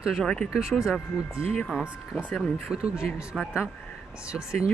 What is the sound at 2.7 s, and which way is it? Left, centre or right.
Speech, centre.